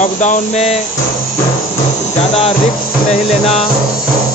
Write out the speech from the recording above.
Lockdown में ज़्यादा risk नहीं लेना।